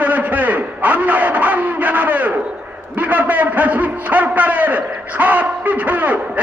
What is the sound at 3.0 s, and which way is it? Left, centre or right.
A man's voice, right.